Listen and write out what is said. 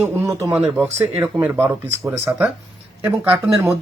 উন্নত মানের বক্সে এরকমের 12 পিস করে ছাতা এবং কার্টুনের মধ্যে।